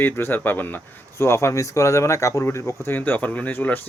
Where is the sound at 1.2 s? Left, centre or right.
Left.